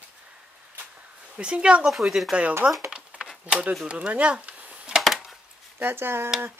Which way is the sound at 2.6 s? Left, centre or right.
Right.